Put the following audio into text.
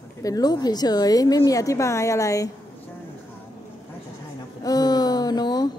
เป็นรูปเฉยๆ ไม่มีอธิบายอะไร ใช่ครับน่าจะใช่นะผม เออเนอะ